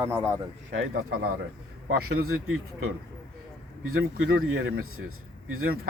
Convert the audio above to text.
Anaları, şəhid ataları, başınızı dik tutun. Bizim qürur yerimizsiz. Bizim.